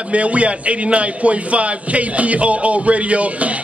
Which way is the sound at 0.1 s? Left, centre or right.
Right.